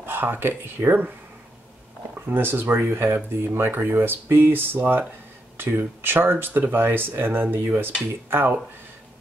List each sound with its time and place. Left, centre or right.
0.0 s speech: right
2.1 s speech: right